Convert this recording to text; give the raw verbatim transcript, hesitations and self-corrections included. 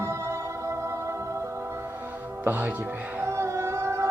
Daha gibi.